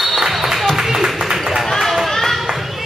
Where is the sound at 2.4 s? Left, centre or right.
Centre.